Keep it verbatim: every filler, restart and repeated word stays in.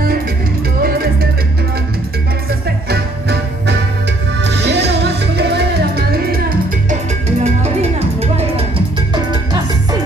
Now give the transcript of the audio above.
Con este ritmo, vamos a hacer. Mira nomás cómo baila la madrina. Y la madrina lo baila así.